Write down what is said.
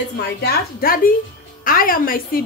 My dad, Daddy, I am my